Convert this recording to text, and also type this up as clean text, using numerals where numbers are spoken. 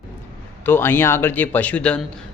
તો અહીંયા આગળ જે પશુધન